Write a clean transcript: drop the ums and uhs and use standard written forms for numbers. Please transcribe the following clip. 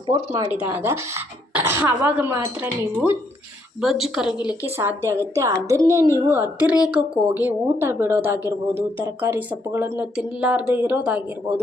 Support ಮಾಡಿದಾಗ ಆವಾಗ ಮಾತ್ರ ನೀವು ಬೊಜ್ಜು ಕರಗಲಿಕ್ಕೆ ಸಾಧ್ಯ ಆಗುತ್ತೆ. ಅದನ್ನೇ ನೀವು ಅತಿರೇಕಕ್ಕೆ ಹೋಗಿ ಊಟ ಬಿಡೋದಾಗಿರ್ಬೋದು, ತರಕಾರಿ ಸೊಪ್ಪುಗಳನ್ನು ತಿನ್ನಲಾರ್ದೆ ಇರೋದಾಗಿರ್ಬೋದು.